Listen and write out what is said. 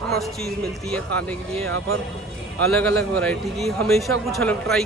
मस्त चीज़ मिलती है खाने के लिए यहाँ पर, अलग अलग वैरायटी की, हमेशा कुछ अलग ट्राई।